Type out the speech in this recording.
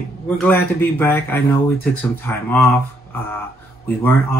We're glad to be back. I know we took some time off. We weren't